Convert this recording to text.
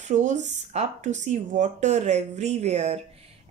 Froze up to see water everywhere.